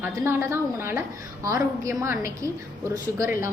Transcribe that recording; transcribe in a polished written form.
அதனால தான் அவங்களால ஆரோக்கியமாக அன்னைக்கு ஒரு சுகர் இல்லாமல்.